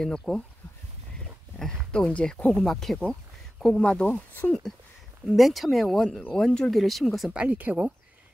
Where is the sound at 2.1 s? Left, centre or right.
Centre.